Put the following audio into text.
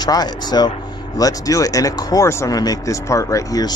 Try it. So let's do it. And of course I'm going to make this part right here.